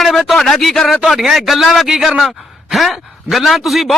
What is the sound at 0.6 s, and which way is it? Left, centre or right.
A man's voice, centre.